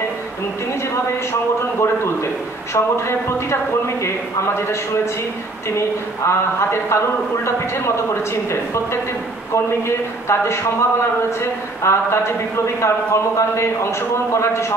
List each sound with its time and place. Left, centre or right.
2.7 s speech: left